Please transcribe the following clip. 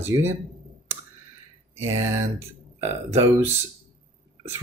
Union. And those